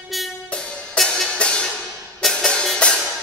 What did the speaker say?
(no speech)